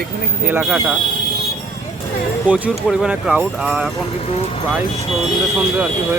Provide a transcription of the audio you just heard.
এলাকাটা প্রচুর পরিমাণে ক্রাউড। আর এখন কিন্তু প্রায় সন্ধ্যে সন্ধ্যে আর কি হয়ে।